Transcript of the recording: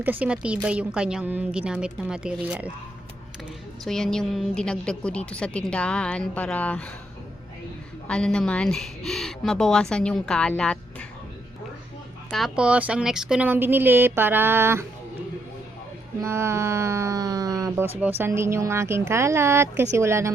Kasi matibay yung kanyang ginamit na material. So, yan yung dinagdag ko dito sa tindahan para ano naman, mabawasan yung kalat. Tapos, ang next ko naman binili para mabawas-bawasan din yung aking kalat kasi wala naman.